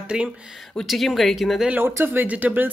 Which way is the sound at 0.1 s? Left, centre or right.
Centre.